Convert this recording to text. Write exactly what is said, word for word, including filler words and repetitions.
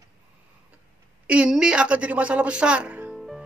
Ini akan jadi masalah besar.